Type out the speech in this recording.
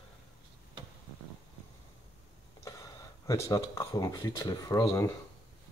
It's not completely frozen.